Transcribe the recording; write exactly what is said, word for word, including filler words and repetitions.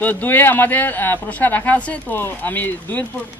তো দুয়ে আমাদের পুরস্কার রাখা আছে। তো আমি দুইয়ের।